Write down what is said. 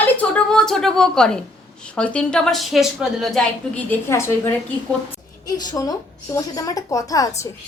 খালি ছোট বউ ছোট বউ করে, শয়তানটা আমার শেষ করে দিল। যা একটু গিয়ে দেখে আসো ওই ঘরে কি করছে। এই শোনো, তোমার সাথে আমার একটা কথা আছে।